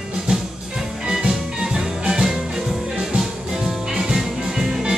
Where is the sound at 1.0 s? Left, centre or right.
Centre.